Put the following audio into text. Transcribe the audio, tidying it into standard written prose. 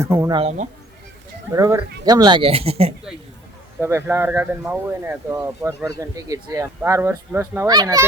ઉનાળામાં, બરોબર? કેમ લાગે? તો ભાઈ, ફ્લાવર ગાર્ડનમાં આવવું હોય ને તો પર પર્સન ટિકિટ છે. 12 વર્ષ પ્લસના હોય ને એના.